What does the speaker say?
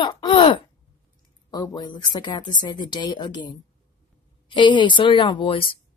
Oh boy, looks like I have to save the day again. Hey, slow down, boys.